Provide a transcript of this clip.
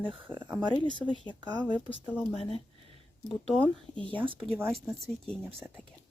Амарилісових, яка випустила в мене бутон, і я сподіваюся на цвітіння все-таки.